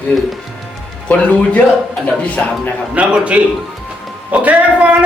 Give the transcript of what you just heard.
คือคนดูเยอะอันดับที่ 3 นะครับ Number three. Okay, for